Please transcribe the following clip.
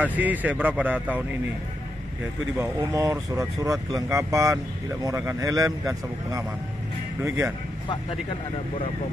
Zebra pada tahun ini, yaitu di bawah umur, surat-surat kelengkapan, tidak menggunakan helm dan sabuk pengaman. Demikian. Pak, tadi kan ada beberapa.